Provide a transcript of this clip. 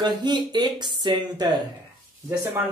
कहीं एक सेंटर है, जैसे मान।